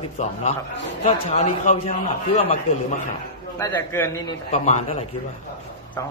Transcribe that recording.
12เนาะถ้าเช้านี้เข้าชั่งน้ำหนักคิดว่ามาเกินหรือมาขาด น่าจะเกินนิด ประมาณเท่าไหร่คิดว่า ๆ